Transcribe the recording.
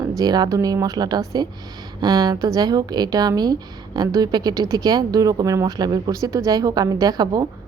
যে রাঁধুনি মশলাটা আছে। তো যাই হোক, এটা আমি দুই প্যাকেটের থেকে দুই রকমের মশলা বের করছি। তো যাই হোক, আমি দেখাবো।